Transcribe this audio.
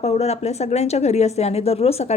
Powder आपल्या सगळ्यांच्या घरी असते आणि दररोज सकाळी.